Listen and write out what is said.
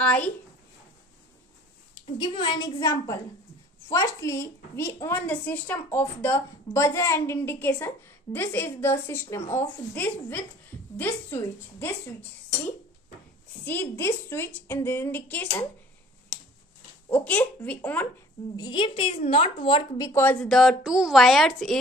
I give you an example. Firstly, we on the system of the buzzer and indication. This is the system of this with this switch. This switch, see this switch in the indication. Okay, we on. It is not work because the two wires.